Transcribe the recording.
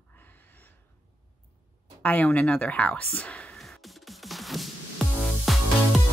I own another house.